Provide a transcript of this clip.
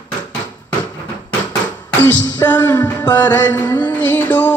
ഇഷ്ടം പറഞ്ഞിടൂ.